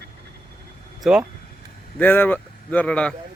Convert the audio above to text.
So ഇതേതാ ഇത് പറഞ്ഞടാ.